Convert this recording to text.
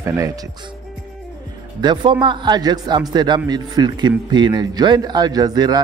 Fanatics. The former Ajax Amsterdam midfield kingpin joined Al Jazira